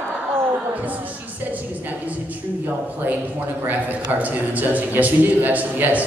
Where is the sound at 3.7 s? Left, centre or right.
Right.